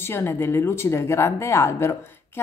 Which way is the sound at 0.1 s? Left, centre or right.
Left.